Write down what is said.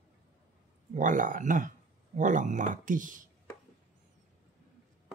Wala na. Walang mati.